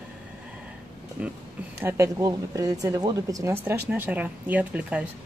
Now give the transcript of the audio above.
Опять голуби прилетели воду пить. У нас страшная жара. Я отвлекаюсь.